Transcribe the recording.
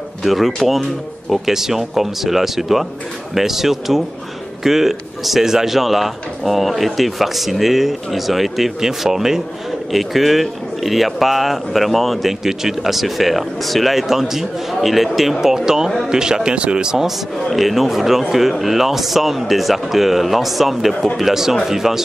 De répondre aux questions comme cela se doit, mais surtout que ces agents-là ont été vaccinés, ils ont été bien formés et qu'il n'y a pas vraiment d'inquiétude à se faire. Cela étant dit, il est important que chacun se recense et nous voudrons que l'ensemble des acteurs, l'ensemble des populations vivant.